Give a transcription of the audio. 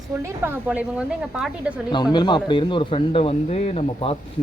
சொல்லியிருப்பாங்க போல. இவங்க வந்து எங்க பாட்டிட்ட சொல்லி. நான் உண்மையிலுமே அப்படி இருந்த ஒரு ஃப்ரெண்டை வந்து நம்ம பார்த்து.